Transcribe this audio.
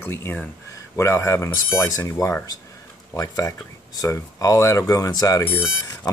In without having to splice any wires like factory. So all that'll go inside of here.